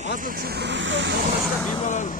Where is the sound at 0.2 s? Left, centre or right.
Right.